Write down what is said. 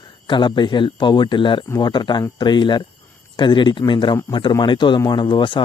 கலப்பைகள், power tiller, water tank, trailer, கதிரடிக்கும் இயந்திரம் மற்றும் அனைத்து விதமான விவசாய.